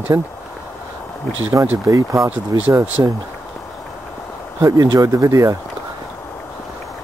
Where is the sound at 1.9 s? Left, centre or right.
Right.